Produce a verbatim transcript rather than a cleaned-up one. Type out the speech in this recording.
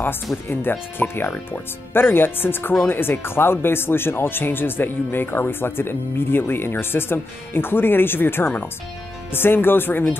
Costs with in-depth K P I reports. Better yet, since Corona is a cloud-based solution, all changes that you make are reflected immediately in your system, including at each of your terminals. The same goes for inventory.